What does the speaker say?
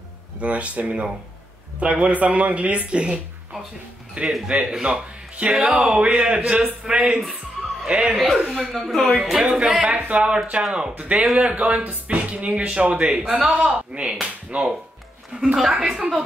До нашите е минало. Трябва да говорим само на английски. 3, 2, 1. Hello, we are just friends. And welcome back to our channel. Today we are going to speak in English all day. Наново! Не, no. Чакай, искам да.